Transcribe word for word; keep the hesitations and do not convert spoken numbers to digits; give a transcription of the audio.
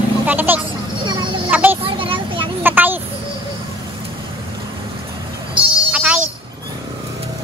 Twenty six, छब्बीस, सत्ताईस, अट्ठाईस।